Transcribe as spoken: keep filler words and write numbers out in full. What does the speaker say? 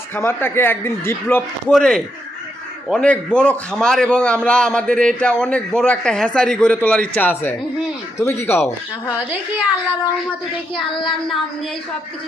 খামারটাকে একদিন ডেভেলপ করে অনেক বড় খামার এবং আমরা আমাদের এটা অনেক বড় একটা হ্যাচারি গড়ে তোলার ইচ্ছা আছে। হুম। তুমি কি কও? হ্যাঁ, দেখি আল্লাহর রহমতে, দেখি আল্লাহর নাম নিয়ে সব কিছু।